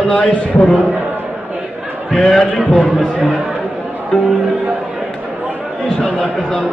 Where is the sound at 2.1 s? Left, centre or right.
Centre.